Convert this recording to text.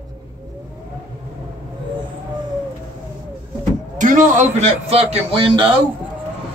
Do not open that fucking window.